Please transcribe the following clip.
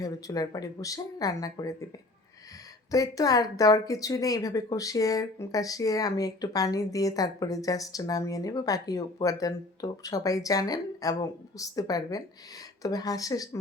এভাবে চুলার পাড়ে বসে রান্না করে দেবে। তো এই তো আর দেওয়ার কিছুই নেই। এইভাবে কষিয়ে কাশিয়ে আমি একটু পানি দিয়ে তারপরে জাস্ট নামিয়ে নেব। বাকি উপাদান তো সবাই জানেন এবং বুঝতে পারবেন। তবে হাঁসের।